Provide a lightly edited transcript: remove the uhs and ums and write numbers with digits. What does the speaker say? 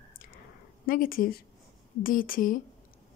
Negative dt.